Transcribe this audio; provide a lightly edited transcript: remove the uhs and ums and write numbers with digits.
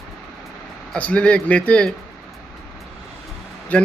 असलेले एक नेते. ज्यांनी